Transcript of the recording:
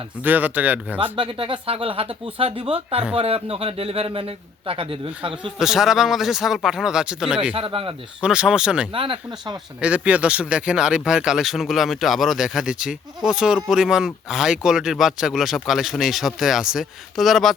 2000 টাকা অ্যাডভান্স। বাদ বাকি টাকা ছাগল হাতে পৌঁছা দিব, তারপরে আপনি ওখানে ডেলিভারি ম্যানের টাকা দিয়ে দিবেন। ছাগল সুস্থ। তো সারা বাংলাদেশে ছাগল পাঠানো যাচ্ছে তো নাকি? জি ভাই, সারা বাংলাদেশ। কোনো সমস্যা নেই? না না, কোনো সমস্যা নেই। এই যে প্রিয় দর্শক দেখেন, আরিফ ভাইয়ের কালেকশনগুলো আমি একটু আবারও দেখা দিচ্ছি। প্রচুর পরিমাণ হাই কোয়ালিটির বাচ্চাগুলো সব কালেকশন এই সপ্তাহে আছে। তো যারা বাচ্চা